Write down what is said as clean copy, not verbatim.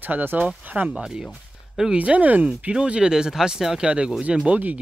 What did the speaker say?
찾아서 하란 말이에요. 그리고 이제는 비료질에 대해서 다시 생각해야 되고, 이제는 먹이기.